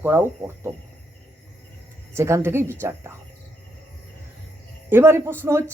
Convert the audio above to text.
করাও কর্তব্য, সেখান থেকেই বিচারটা হবে। এবারে প্রশ্ন হচ্ছে।